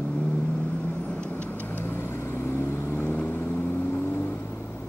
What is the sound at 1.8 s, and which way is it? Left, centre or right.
Vehicle, left.